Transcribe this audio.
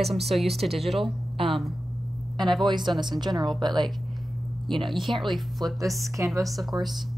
I'm so used to digital, and I've always done this in general, but like, you know, you can't really flip this canvas, of course.